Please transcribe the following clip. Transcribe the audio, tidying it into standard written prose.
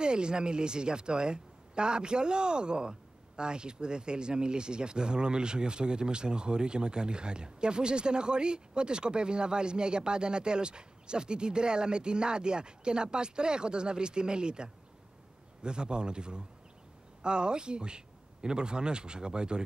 Θέλεις να μιλήσεις γι' αυτό, ε; Κάποιο λόγο θα έχεις που δεν θέλεις να μιλήσεις γι' αυτό. Δεν θέλω να μιλήσω γι' αυτό γιατί με στενοχωρεί και με κάνει χάλια. Και αφού σε στεναχωρεί, πότε σκοπεύεις να βάλεις μια για πάντα ένα τέλος σε αυτή την τρέλα με την Νάντια και να πας τρέχοντας να βρεις τη Μελίτα; Δεν θα πάω να τη βρω. Α, όχι. Όχι. Είναι προφανές πως αγαπάει το